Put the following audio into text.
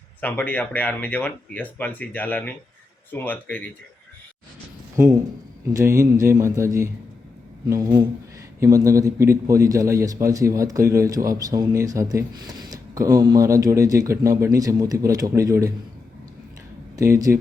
સાંભળીએ આપણે આર્મી જવાન યશપાલસિંહ ઝાલાની શું વાત કરી છે. હું જય હિન્દ, જય માતાજી. હું હિંમતનગરથી પીડિત ફૌજી ઝાલા યશપાલસિંહ વાત કરી રહ્યો છું આપ સૌની સાથે. મારા જોડે જે ઘટના બની છે મોતીપુરા ચોકડી જોડે, તે જે.